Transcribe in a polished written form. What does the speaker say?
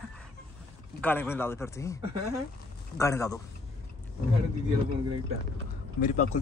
गाने कोई ला दो फिर तुम गाने ला दो। गाने दीदी वाला फोन कनेक्ट है। मेरी पग।